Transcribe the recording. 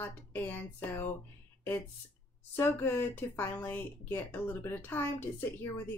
And so it's so good to finally get a little bit of time to sit here with you.